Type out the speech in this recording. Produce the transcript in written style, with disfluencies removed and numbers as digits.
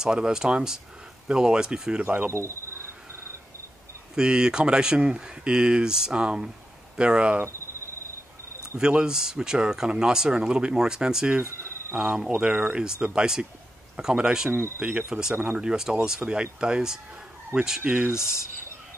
Of those times, there'll always be food available. The accommodation is, there are villas which are kind of nicer and a little bit more expensive, or there is the basic accommodation that you get for the $700 US for the 8 days, which is